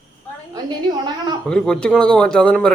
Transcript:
അവന്റെ ഇനി ഉണങ്ങണം. ഒരു കൊച്ചുങ്ങളൊക്കെ ചന്ദനം.